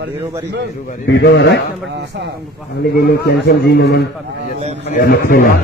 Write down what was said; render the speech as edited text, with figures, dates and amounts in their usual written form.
Bimangara? Angni biming Kenson G Momin. Ya, mitela.